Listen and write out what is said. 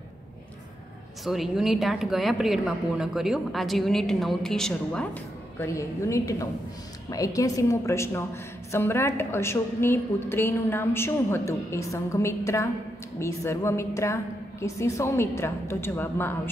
Sorry, unit 8 ગયા પિરિયડમાં પૂર્ણ કર્યું. આજે યુનિટ 9થી શરૂઆત કરીએ. યુનિટ 9 81મો પ્રશ્ન, સમ્રાટ અશોકની પુત્રીનું નામ શું હતું? એ સંઘમિત્રા, બી સર્વમિત્રા કે સી સૌમિત્રા? તો જવાબમાં આવશે.